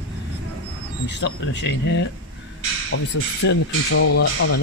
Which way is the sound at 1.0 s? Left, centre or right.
Left.